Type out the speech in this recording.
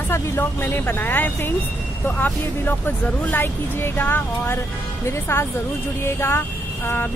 सा व्लॉग मैंने बनाया है फ्रेंड्स, तो आप ये व्लॉग को ज़रूर लाइक कीजिएगा और मेरे साथ ज़रूर जुड़िएगा।